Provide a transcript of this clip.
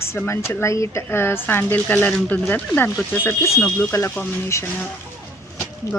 మంచి light sandal colour ఉంటుంది కదా, దానికి వచ్చేసరికి snow blue colour combination.